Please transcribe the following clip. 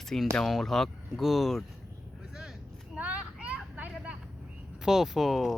Inzamamul Haque, good. 4-4.